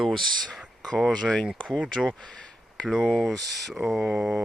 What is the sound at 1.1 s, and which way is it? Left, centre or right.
Speech, left.